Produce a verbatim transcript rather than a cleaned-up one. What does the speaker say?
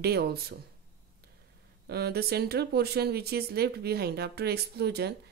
Day also. Uh, the central portion which is left behind after explosion.